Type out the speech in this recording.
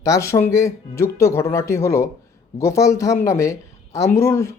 তার সঙ্গে যুক্ত ঘটনাটি হলো গোপালধাম নামে আমরুল।